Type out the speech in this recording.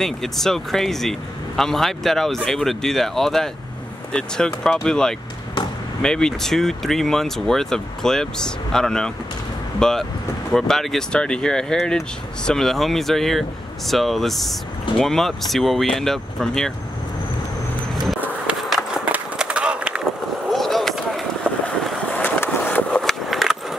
Think it's so crazy. I'm hyped that I was able to do that. All that, it took probably like maybe 2-3 months worth of clips. I don't know. But we're about to get started here at Heritage. Some of the homies are here. So let's warm up, see where we end up from here. Oh, that was tight.